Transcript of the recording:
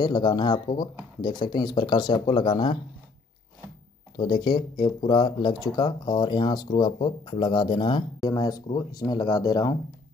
लगाना है आपको, देख सकते हैं इस प्रकार से आपको लगाना है। तो देखिए ये पूरा लग चुका और यहाँ स्क्रू आपको अब लगा देना है। ये मैं स्क्रू इसमें लगा दे रहा हूँ।